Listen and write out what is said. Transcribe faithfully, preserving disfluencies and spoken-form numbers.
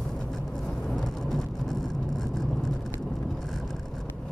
(no speech)